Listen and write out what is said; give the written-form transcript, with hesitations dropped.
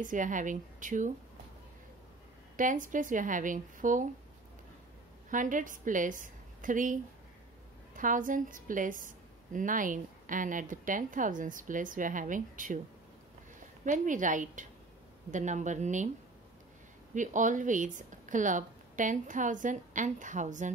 We are having 2, tens place we are having 4, hundreds place 3, thousands place 9, and at the 10,000s place we are having 2. When we write the number name, we always club 10,000 and 1000.